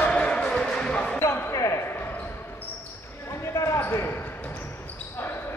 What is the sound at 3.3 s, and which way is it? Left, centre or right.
Basketball bounce, left.